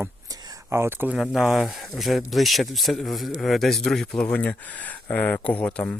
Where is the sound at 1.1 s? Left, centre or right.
Centre.